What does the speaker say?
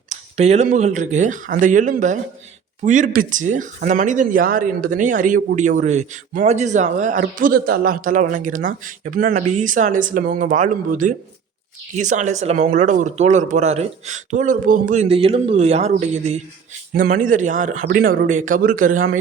இப்போ எலும்புகள் இருக்குது, அந்த எலும்பை உயிர்ப்பிச்சு அந்த மனிதன் யார் என்பதனை அறியக்கூடிய ஒரு முஅஜிஸாவை, அற்புதத்தை அல்லாஹ் தஆலா வழங்கியிருந்தான். எப்படின்னா, நபி ஈசா அலைஹிஸ்ஸலாம் அவங்க வாழும்போது ஈசா அலைஹிஸ்ஸலாம் அவங்களோட ஒரு தோழர் போகிறாரு. தோழர் போகும்போது இந்த எலும்பு யாருடையது, இந்த மனிதர் யார் அப்படின்னு அவருடைய கபருக்கு அருகாமையில்.